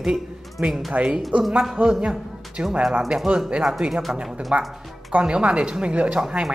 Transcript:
Thị mình thấy ưng mắt hơn nhá, chứ không phải là đẹp hơn, đấy là tùy theo cảm nhận của từng bạn. Còn nếu mà để cho mình lựa chọn hai máy.